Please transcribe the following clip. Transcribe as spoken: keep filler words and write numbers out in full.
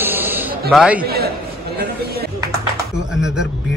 Bye. To another.